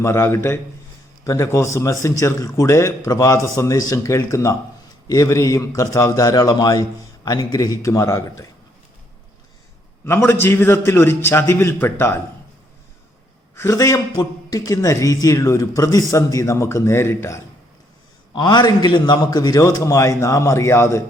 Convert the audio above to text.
മാറാകട്ടെ. പെന്തക്കോസ്ത് മെസ്സഞ്ചറിൽ കൂടെ പ്രഭാത സന്ദേശം കേൾക്കുന്ന ഏവരെയും കർത്താവ് ധാരാളമായി അനുഗ്രഹിക്കുമാറാകട്ടെ. നമ്മുടെ ജീവിതത്തിൽ ഒരു ചതിവിൽപ്പെട്ടാൽ, ഹൃദയം പൊട്ടിക്കുന്ന രീതിയിലുള്ള ഒരു പ്രതിസന്ധി നമുക്ക് നേരിട്ടാൽ, ആരെങ്കിലും നമുക്ക് വിരോധമായി നാം അറിയാതെ